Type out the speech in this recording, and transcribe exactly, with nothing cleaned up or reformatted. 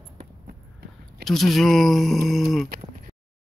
Choo choo choo.